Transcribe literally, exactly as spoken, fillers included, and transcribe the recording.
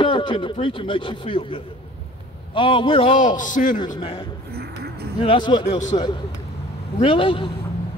Church and the preacher makes you feel good. Oh, we're all sinners, man. You know, that's what they'll say. Really?